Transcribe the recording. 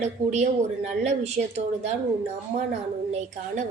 கூடிய ஒரு நல்ல விஷயத்தோடு தான் உன் அம்மா நான் உன்னை காண.